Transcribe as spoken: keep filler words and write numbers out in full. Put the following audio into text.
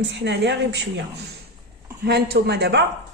مسحنا عليها غير بشوية. ها نتوما دابا.